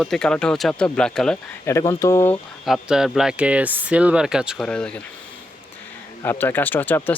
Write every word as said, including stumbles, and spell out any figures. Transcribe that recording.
প্রত্যেক কালারটা হচ্ছে আপনার ব্ল্যাক কালার। এটা কিন্তু আপনার ব্ল্যাকে সিলভার কাজ করে দেখেন, আপনার কাজটা হচ্ছে আপনার।